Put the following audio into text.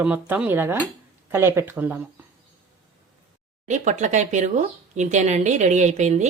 మొత్తం ఇలాగా కలియపెట్టుకుందాము. పొట్లకాయ పెరుగు ఇంతేనండి, రెడీ అయిపోయింది.